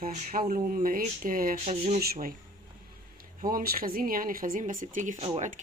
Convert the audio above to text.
فحاولوا إيه تخزنوا شوية. هو مش خزين يعني خزين، بس بتيجي في أوقات.